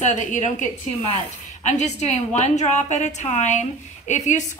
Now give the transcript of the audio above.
So that you don't get too much. I'm just doing one drop at a time. If you